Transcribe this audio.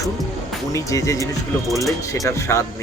উনি যে যে জিনিসগুলো বললেন সেটার স্বাদ।